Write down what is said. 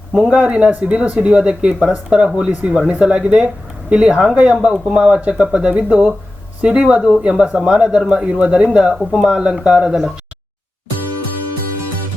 ಮುಂಗಾರಿನ ಸಿಡಿಲು ಸಿಡಿಯುವುದಕ್ಕೆ ಪರಸ್ಪರ ಹೋಲಿಸಿ ವರ್ಣಿಸಲಾಗಿದೆ. ಇಲ್ಲಿ ಹಾಂಗ ಎಂಬ ಉಪಮಾವಾಚಕ ಪದವಿದ್ದು, ಸಿಡಿಯುವುದು ಎಂಬ ಸಮಾನ ಧರ್ಮ ಇರುವುದರಿಂದ ಉಪಮಾಲಂಕಾರದ ಲಕ್ಷಣ.